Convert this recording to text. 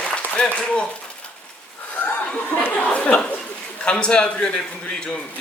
네, 그리고 감사드려야 될 분들이 좀.